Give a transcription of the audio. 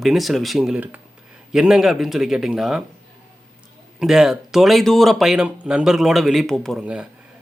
அப்படின்னு சில விஷயங்கள் இருக்குது. என்னங்க அப்படின்னு சொல்லி கேட்டிங்கன்னா, இந்த தொலைதூர பயணம் நண்பர்களோடு வெளியே போக போகிறோங்க.